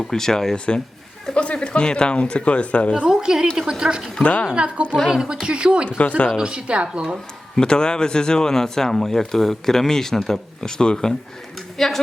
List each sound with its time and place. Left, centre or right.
0.0 s speech: centre
0.5 s speech: left
3.1 s a woman's voice: centre
4.2 s speech: left
4.5 s a woman's voice: right
6.0 s speech: left
6.3 s a woman's voice: right
7.5 s speech: left